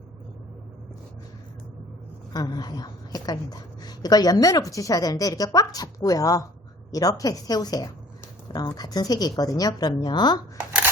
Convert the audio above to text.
아, 헷갈린다. 이걸 옆면을 붙이셔야 되는데 이렇게 꽉 잡고요. 이렇게 세우세요. 그럼 같은 색이 있거든요. 그럼요.